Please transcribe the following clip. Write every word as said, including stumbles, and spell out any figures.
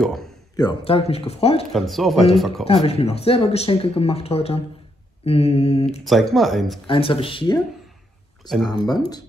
Ja. Ja, da habe ich mich gefreut. Kannst du auch weiterverkaufen. Da habe ich mir noch selber Geschenke gemacht heute. Hm. Zeig mal eins. Eins habe ich hier. Das Ein Armband.